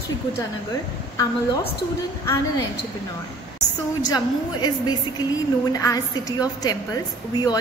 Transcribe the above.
Trikuta Nagar. I'm a law student and an entrepreneur. So Jammu is basically known as city of temples. We all